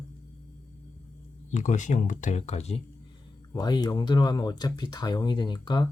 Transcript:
이것이 0부터 1까지, y 0 들어가면 어차피 다 0이 되니까.